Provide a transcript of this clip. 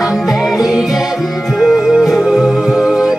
I'm barely getting through.